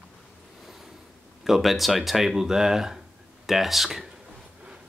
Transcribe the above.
Got a bedside table there, desk.